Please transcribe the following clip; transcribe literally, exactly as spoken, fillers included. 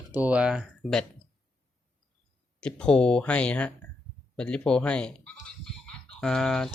ตัวแบต LiPo ให้นะฮะ แบต LiPo ให้ อ่า